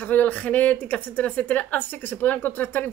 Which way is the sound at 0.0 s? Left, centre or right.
Left.